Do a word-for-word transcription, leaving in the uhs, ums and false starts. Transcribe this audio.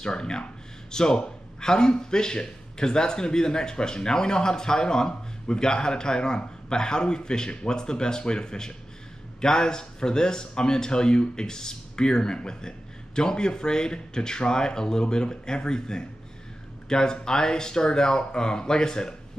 Starting out. So how do you fish it? Because that's gonna be the next question. Now we know how to tie it on. We've got how to tie it on, but how do we fish it? What's the best way to fish it? Guys, for this, I'm gonna tell you, experiment with it. Don't be afraid to try a little bit of everything. Guys, I started out, um, like I said,